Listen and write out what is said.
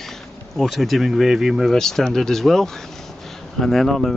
Auto dimming rear view mirror standard as well. And then on the